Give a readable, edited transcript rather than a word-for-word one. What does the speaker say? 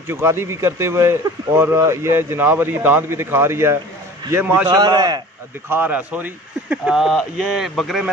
चुगाली भी करते हुए और ये जनाब अली दांत भी दिखा रही है, ये माशाल्लाह दिखा रहा है, सॉरी। ये बकरे में।